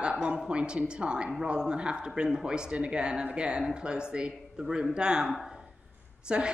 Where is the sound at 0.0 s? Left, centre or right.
Centre.